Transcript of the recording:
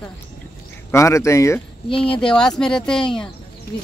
कहाँ रहते हैं ये? यही है, देवास में रहते हैं यहाँ।